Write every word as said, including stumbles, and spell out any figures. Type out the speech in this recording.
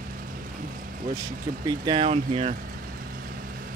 Wish you could be down here.